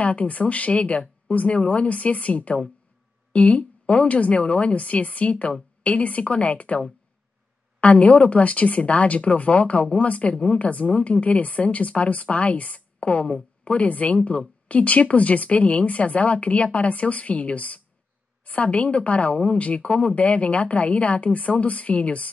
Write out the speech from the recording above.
A atenção chega, os neurônios se excitam. E, onde os neurônios se excitam, eles se conectam. A neuroplasticidade provoca algumas perguntas muito interessantes para os pais, como, por exemplo, que tipos de experiências ela cria para seus filhos? Sabendo para onde e como devem atrair a atenção dos filhos.